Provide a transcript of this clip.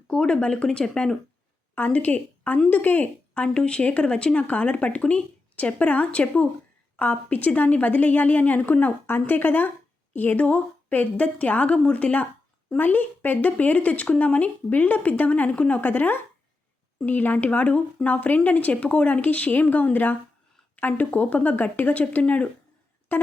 కూడబలుకుని చెప్పాను. అందుకే అందుకే అంటూ శేఖర్ వచ్చి నా కాలర్ పట్టుకుని, చెప్పరా చెప్పు, ఆ పిచ్చిదాన్ని వదిలేయాలి అని అనుకున్నావు అంతే కదా? ఏదో పెద్ద త్యాగమూర్తిలా మళ్ళీ పెద్ద పేరు తెచ్చుకుందామని బిల్డప్ ఇద్దామని అనుకున్నావు కదరా? నీలాంటి వాడు నా ఫ్రెండ్ అని చెప్పుకోవడానికి షేమ్గా ఉందిరా అంటూ కోపంగా గట్టిగా చెప్తున్నాడు. తన